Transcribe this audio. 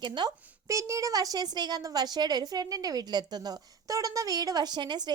പിന്നീട് വർഷയും ശ്രീകാന്തും വർഷയുടെ ഒരു ഫ്രണ്ടിന്റെ വീട്ടിലെത്തുന്നു. തുടർന്ന് വീട് വർഷനെ.